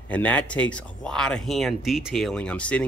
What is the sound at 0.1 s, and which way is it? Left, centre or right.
Speech, centre.